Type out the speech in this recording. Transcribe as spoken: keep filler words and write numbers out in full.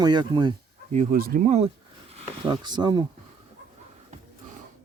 Як ми його знімали, так само.